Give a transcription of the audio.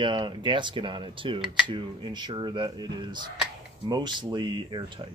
Gasket on it too, to ensure that it is mostly airtight.